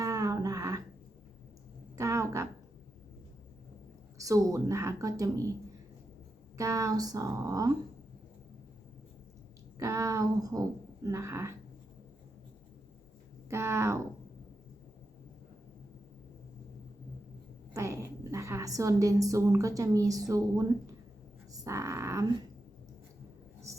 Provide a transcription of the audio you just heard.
9 นะคะ 9 กับ 0 นะคะ ก็จะมี 9 2 9 6 นะคะ 9 8 นะคะ ส่วนเด่น0ก็จะมี 0 3